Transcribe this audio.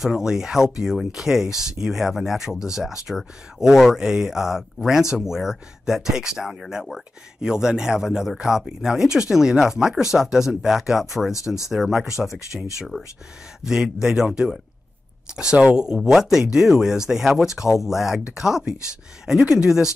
Definitely help you in case you have a natural disaster or a ransomware that takes down your network. You'll then have another copy. Now, interestingly enough, Microsoft doesn't back up, for instance, their Microsoft Exchange servers. They don't do it. So what they do is they have what's called lagged copies. And you can do this.